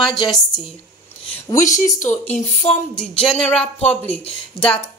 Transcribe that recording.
Majesty wishes to inform the general public that.